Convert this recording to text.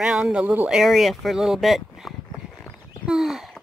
Around the little area for a little bit.